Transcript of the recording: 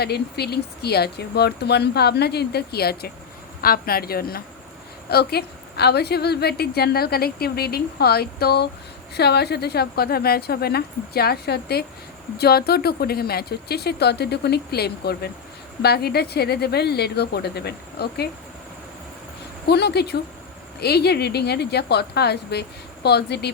Current feelings কী আছে, বর্তমান ভাবনা চিন্তা কী আছে আপনার জন্য। ওকে, অবশ্যই বলবো এটি general collective reading, হয়তো সবার সাথে সব কথা ম্যাচ হবে না, যার সাথে যতটুকুনি ম্যাচ হচ্ছে সে ততটুকুনি ক্লেম করবেন, বাকিটা ছেড়ে দেবেন, let go করে দেবেন। ওকে, কোনো কিছু এই যে রিডিংয়ের যা কথা আসবে পজিটিভ।